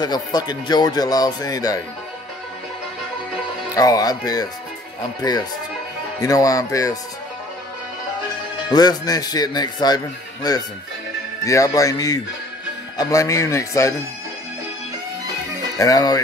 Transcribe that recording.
Take a fucking Georgia loss any day. Oh, I'm pissed. I'm pissed. You know why I'm pissed? Listen to this shit, Nick Saban. Listen. Yeah, I blame you. I blame you, Nick Saban. And I know.